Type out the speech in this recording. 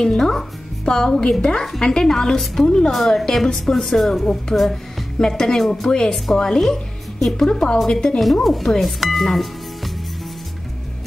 దీనిలో పావు గిద్ద అంటే 4 స్పూన్లు టేబుల్ స్పూన్స్ ఉప్పు, మెత్తని ఉప్పు వేసుకోవాలి. ఇప్పుడు పావు గిద్ద నేను ఉప్పు వేసుకుంటున్నాను.